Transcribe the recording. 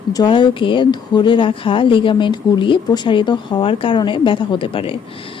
জরায়ুকে ধরে রাখা লিগামেন্টগুলি প্রসারিত হওয়ার কারণে ব্যথা হতে পারে।